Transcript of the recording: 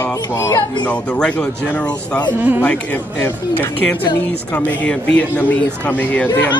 Up or the regular general stuff. Like if Cantonese come in here, Vietnamese come in here, they're